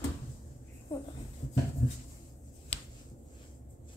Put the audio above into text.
Hold on.